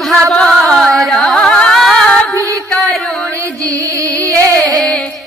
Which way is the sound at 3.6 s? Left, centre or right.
Right.